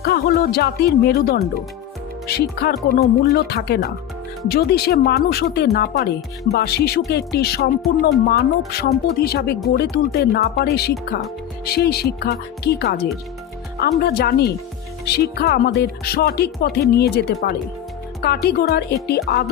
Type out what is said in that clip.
শিক্ষা হলো জাতির মেরুদণ্ড। শিক্ষার কোনো মূল্য থাকে না যদি সে মানুষ হতে না পারে বা শিশুকে একটি সম্পূর্ণ মানব সম্পদ হিসাবে গড়ে তুলতে না পারে শিক্ষা, সেই শিক্ষা কি কাজের? আমরা জানি শিক্ষা আমাদের সঠিক পথে নিয়ে যেতে পারে। কাটিগড়ার একটি।